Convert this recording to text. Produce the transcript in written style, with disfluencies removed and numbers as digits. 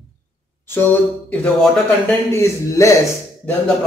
So if the water content is less, then the